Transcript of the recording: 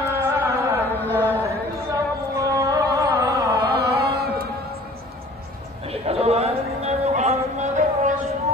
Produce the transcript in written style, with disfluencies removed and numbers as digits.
إله إلا الله. أشهد أن محمدا رسول.